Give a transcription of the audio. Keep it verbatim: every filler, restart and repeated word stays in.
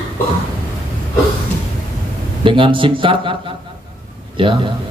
Dengan SIM card ya.